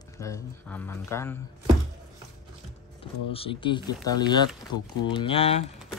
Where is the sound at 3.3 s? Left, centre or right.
Centre.